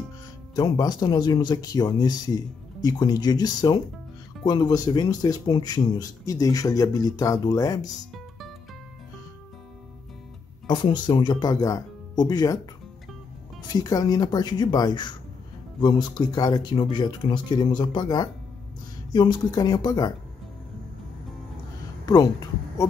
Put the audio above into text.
Então basta nós irmos aqui, ó, nesse ícone de edição. Quando você vem nos três pontinhos e deixa ali habilitado o Labs, a função de apagar objeto fica ali na parte de baixo. Vamos clicar aqui no objeto que nós queremos apagar e vamos clicar em apagar. Pronto.